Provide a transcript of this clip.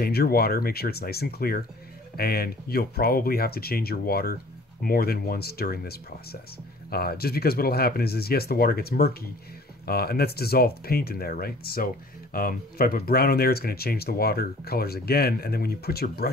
Change your water, make sure it's nice and clear, and you'll probably have to change your water more than once during this process. Just because what'll happen is yes, the water gets murky, and that's dissolved paint in there, right? So if I put brown in there, it's going to change the water colors again, and then when you put your brush